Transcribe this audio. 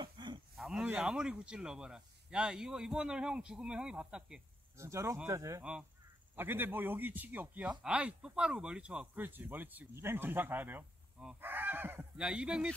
아무리, 아무리 구찌를 넣어봐라. 야, 이거 이번 홀 형 죽으면 형이 밥 살게. 진짜로? 진짜지? 어. 아, 근데 뭐 여기 치기 없기야? 아이, 똑바로 멀리 쳐갖고. 그렇지, 멀리 치고. 200m 이상 가야 돼요. 어. 야, 200m.